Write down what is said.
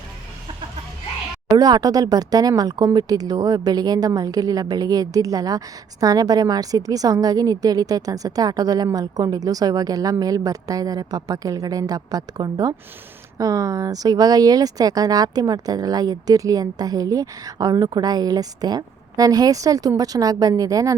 ಅವಳು ಆಟೋದಲ್ಲಿ ಬರ್ತಾನೆ ಮಲ್ಕೊಂಬಿಟ್ಟಿದ್ಲು. ಬೆಳಿಗ್ಗೆಯಿಂದ ಮಲಗಿರ್ಲಿಲ್ಲ, ಬೆಳಿಗ್ಗೆ ಎದ್ದಿದ್ಲಲ್ಲ, ಸ್ನಾನ ಬೇರೆ ಮಾಡಿಸಿದ್ವಿ. ಸೊ ಹಾಗಾಗಿ ನಿದ್ದೆ ಎಳಿತೈತೆ ಅನ್ಸುತ್ತೆ, ಆಟೋದಲ್ಲೇ ಮಲ್ಕೊಂಡಿದ್ಲು. ಸೊ ಇವಾಗೆಲ್ಲ ಮೇಲೆ ಬರ್ತಾ ಇದ್ದಾರೆ ಪಾಪ ಕೆಳಗಡೆಯಿಂದ ಅಪ್ಪ ಹತ್ಕೊಂಡು. ಸೊ ಇವಾಗ ಏಳಿಸ್ದೆ, ಯಾಕಂದರೆ ಆರತಿ ಮಾಡ್ತಾಯಿದ್ರಲ್ಲ, ಎದ್ದಿರಲಿ ಅಂತ ಹೇಳಿ ಅವಳನ್ನು ಕೂಡ ಏಳಿಸ್ದೆ. ನನ್ನ ಹೇರ್ ಸ್ಟೈಲ್ ತುಂಬ ಚೆನ್ನಾಗಿ ಬಂದಿದೆ. ನಾನು.